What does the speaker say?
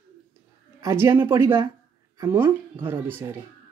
ଆଜି ଆମେ ପଢ଼ିବା ଆମ ଘର ବିଷୟରେ।